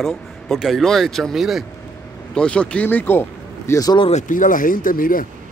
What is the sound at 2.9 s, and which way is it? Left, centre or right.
Speech, left.